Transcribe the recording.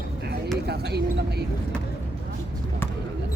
Ay, kakainin lang ay.